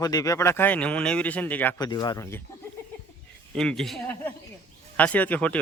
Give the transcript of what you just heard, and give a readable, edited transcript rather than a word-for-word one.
આખો દી પેપડા ખાય ને હું નેવરી છે ને કે આખો દી વારું કે એમ કે. હાસી વાત કે ખોટી?